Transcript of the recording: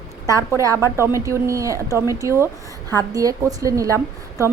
তারপরে আবার টমেটো হাত দিয়ে কচলে নিলাম।